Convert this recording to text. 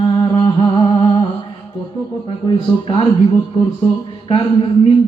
রাহা। কত কথা কইছো, কার গীবত করছো, কার নিন্দা।